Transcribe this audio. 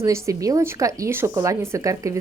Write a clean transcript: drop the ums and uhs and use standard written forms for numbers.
Знижці білочка і шоколадні цукерки від.